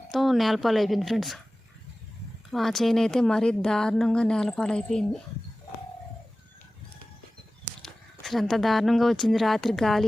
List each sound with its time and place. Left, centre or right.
0.1 s speech: centre
2.5 s speech: centre
7.6 s speech: centre